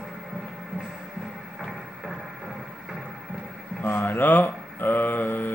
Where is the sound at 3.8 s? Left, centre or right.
Left.